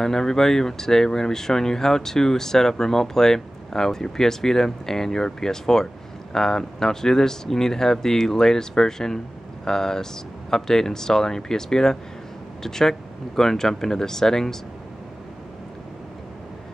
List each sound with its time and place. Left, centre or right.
0.0 s speech: centre